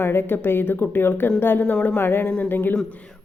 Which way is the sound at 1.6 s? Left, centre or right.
Left.